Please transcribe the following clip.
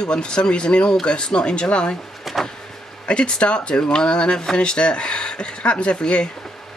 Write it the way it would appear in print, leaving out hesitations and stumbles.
One for some reason in August, not in July. I did start doing one and I never finished it. It happens every year.